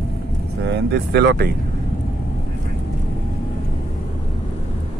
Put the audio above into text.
Se vende este lote.